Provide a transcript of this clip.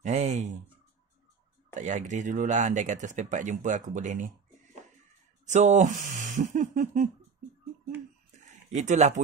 Hey. Tak payah grease dululah. Andai kata spare part jumpa, aku boleh ni. So, itulah.